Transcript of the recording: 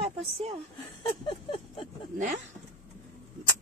Vai passear. Né?